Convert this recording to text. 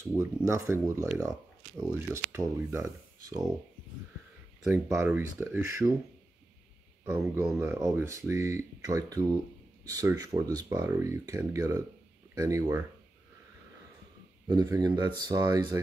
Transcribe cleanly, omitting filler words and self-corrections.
Nothing would light up. It was just totally dead. So I think battery's the issue. I'm gonna obviously try to search for this battery. You can't get it anywhere. Anything in that size, I